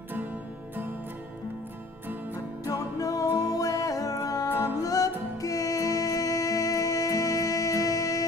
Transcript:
I don't know where I'm looking.